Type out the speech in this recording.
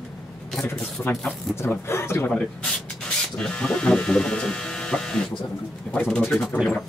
We're flying out September 11th.